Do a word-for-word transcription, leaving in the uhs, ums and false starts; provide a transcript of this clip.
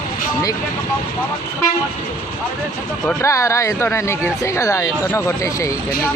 నీకు కొట్రా రా, ఎంతోనే నీకు గెలిచే కదా, ఎంతనో కొట్టేసేయి. నీకు.